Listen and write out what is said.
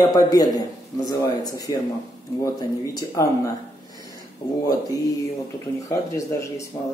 Победы называется ферма. Вот они, видите, Анна. Вот, и вот тут у них адрес даже есть мало.